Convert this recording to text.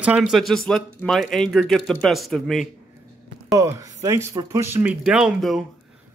Sometimes I just let my anger get the best of me. Oh, thanks for pushing me down, though.